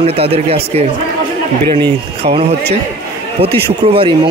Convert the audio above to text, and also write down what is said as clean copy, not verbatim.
তাদেরকে আজকে বিরিয়ানি খাওয়ানো হচ্ছে। প্রতি শুক্রবারই।